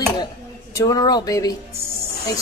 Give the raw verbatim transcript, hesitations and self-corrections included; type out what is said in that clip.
It. Two in a row, baby. Thanks.